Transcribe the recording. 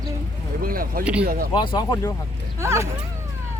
ไปเบิ่งแล้วเขาอยู่เรือครับ ว่าสองคนอยู่ครับ